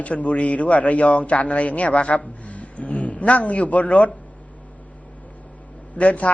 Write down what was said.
ชลบุรีหรือว่าระยองจันทร์อะไรอย่างเงี้ยป่ะครับ นั่งอยู่บนรถ เดินทาง